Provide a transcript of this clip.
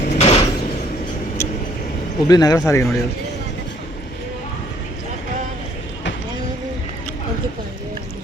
ಹುಬ್ಳಿ ನಗರ ಸಾರಿಗೆ ನೋಡಿ ಅದು.